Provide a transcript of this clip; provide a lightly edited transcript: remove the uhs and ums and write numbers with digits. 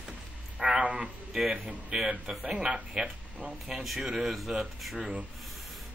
Did the thing not hit? Well, can't shoot, is that true?